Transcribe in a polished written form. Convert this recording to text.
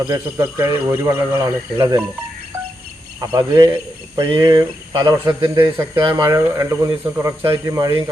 പ്രദേശത്തൊക്കെ ഒരു വള്ളങ്ങളാണ് ഉള്ളത് തന്നെ. അപ്പം അത് ഇപ്പോൾ ഈ കാലവർഷത്തിന്റെ ശക്തമായ മഴ 2-3 ദിവസം തുടർച്ചയായിട്ട് മഴയും.